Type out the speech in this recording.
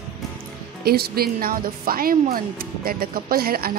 It's been now the 5 months that the couple had announced.